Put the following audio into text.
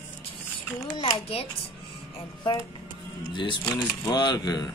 Two nuggets and burger. This one is burger.